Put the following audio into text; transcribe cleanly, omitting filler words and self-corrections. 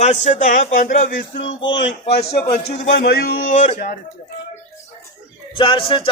510, 15, 20 रुपये, 525 रुपये मयूर. 400.